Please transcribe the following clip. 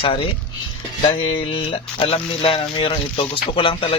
Sari. Dahil alam nila na mayroon ito. Gusto ko lang talaga.